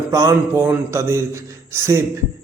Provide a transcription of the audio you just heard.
প্রাণপণ তাদের সেভ।